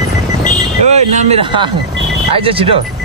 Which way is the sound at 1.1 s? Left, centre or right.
Right.